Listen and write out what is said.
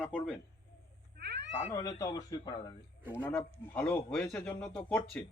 করবেন? ভালো হলে তো অবশ্যই করা যাবে। তো ওনারা ভালো হয়েছে জন্য তো করছে।